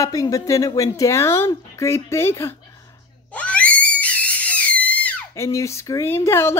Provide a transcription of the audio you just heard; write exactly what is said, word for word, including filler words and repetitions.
But then it went down, great big. And you screamed out loud.